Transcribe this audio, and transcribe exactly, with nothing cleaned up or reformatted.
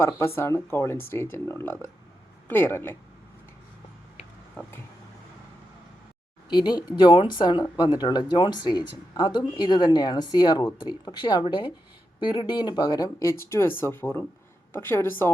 പർപ്പസാണ് Collins റിയേജൻറ്റിനുള്ളത്. Clear അല്ലേ? Okay. ഇനി John's ആണ് വന്നിട്ടുള്ളത്, ജോൺസ് റിയേജൻറ്റ്. അതും ഇത് തന്നെയാണ്, C R O three. പക്ഷേ അവിടെ പിറിഡീന് പകരം H two S O ഫോറും പക്ഷേ ഒരു സോ.